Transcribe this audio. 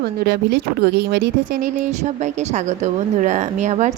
বন্ধুরা, village food cooking বাড়িতে চ্যানেলে সবাইকে স্বাগত। বন্ধুরা, আমি আবার